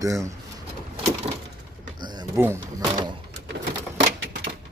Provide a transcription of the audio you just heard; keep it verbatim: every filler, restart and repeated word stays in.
Them. And boom, now.